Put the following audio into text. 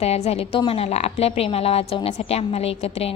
तयार झाले. तो म्हणाला, आपल्या प्रेमाला वाचवण्यासाठी आम्हाला एकत्र येणं.